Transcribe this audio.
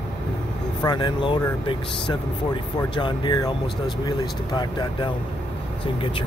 The front end loader, big 744 John Deere, almost does wheelies to pack that down so you can get your